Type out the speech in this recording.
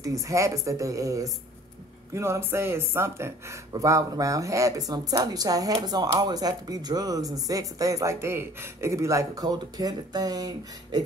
These habits that they ask. You know what I'm saying? It's something revolving around habits. And I'm telling you, child, habits don't always have to be drugs and sex and things like that. It could be like a codependent thing. It